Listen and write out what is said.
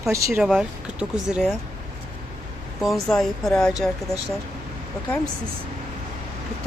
Paşira var 49 liraya. Bonsai para ağacı arkadaşlar. Bakar mısınız?